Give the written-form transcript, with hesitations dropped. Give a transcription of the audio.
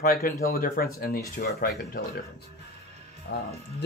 Probably couldn't tell the difference, and these two I probably couldn't tell the difference.